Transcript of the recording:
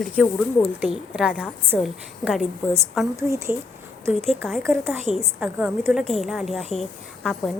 खिडकी उघडून बोलते, राधा चल गाडीत बस. अनु तू इथे? तू इथे काय करत आहेस? अगं मी तुला घ्यायला आले आहे. आपण.